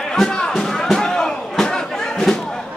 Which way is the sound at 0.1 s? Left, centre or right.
Centre.